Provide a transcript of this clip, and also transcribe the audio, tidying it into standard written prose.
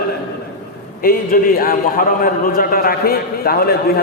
এই যদি মুহররমের রোজাটা রাখি তাহলে।